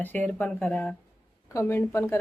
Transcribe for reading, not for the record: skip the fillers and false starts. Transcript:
Share पण करा, comment पण करा.